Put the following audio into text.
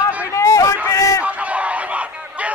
Go, Peter!